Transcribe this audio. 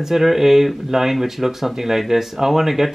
Consider a line which looks something like this. I want to get